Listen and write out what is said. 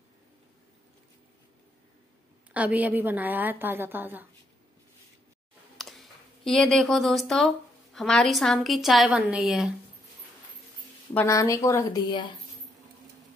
अभी अभी बनाया है ताज़ा ताज़ा। ये देखो दोस्तों, हमारी शाम की चाय बन रही है, बनाने को रख दी है।